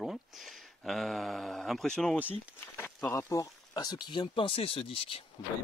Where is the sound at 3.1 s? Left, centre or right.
Left.